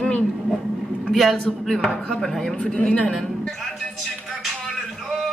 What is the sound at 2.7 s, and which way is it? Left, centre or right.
Speech, left.